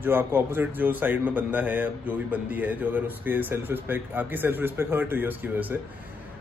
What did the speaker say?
जो आपको ऑपोजिट जो साइड में बंदा है, जो भी बंदी है, जो अगर उसके सेल्फ रिस्पेक्ट, आपकी self respect hurt हुई है उसकी वजह से।